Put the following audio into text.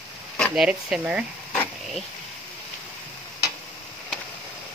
Let it simmer. Okay.